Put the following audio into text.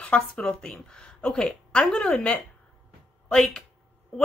Hospital theme. Okay, I'm going to admit, like,